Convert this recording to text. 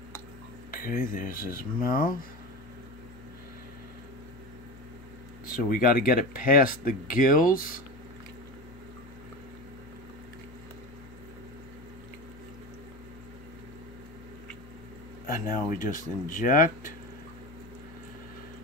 Okay, there's his mouth. So we got to get it past the gills. And now we just inject.